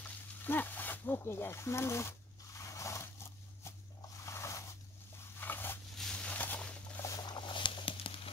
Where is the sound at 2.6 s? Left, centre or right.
Left.